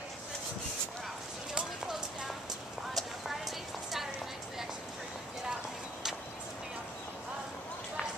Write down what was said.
Especially 24 hours. So we only close down on Friday nights and Saturday nights. They actually encourage you to get out and maybe do something else. But